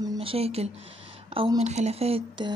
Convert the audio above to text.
من مشاكل أو من خلافات.